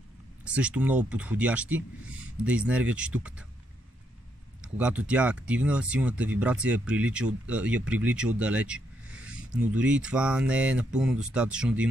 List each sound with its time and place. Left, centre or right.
0.5 s speech: centre
4.6 s speech: centre